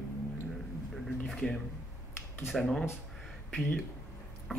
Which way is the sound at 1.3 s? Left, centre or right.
Centre.